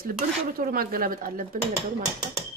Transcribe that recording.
ልብን ቶሎ ቶሎ ማገላበጥ አለብን ነገሩ ማለት ነው።